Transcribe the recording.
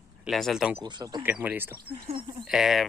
Le han saltado un curso porque es muy listo.